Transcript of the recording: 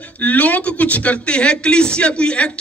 लोग कुछ करते हैं, कलीसिया कोई एक्ट।